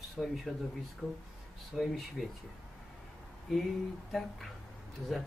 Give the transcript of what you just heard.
W swoim środowisku, w swoim świecie. I tak.